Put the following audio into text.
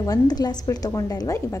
ಒಂದು glass sweet ತೊಗೊಂಡೆ ಅಲ್ವಾ, ಇವಾಗ.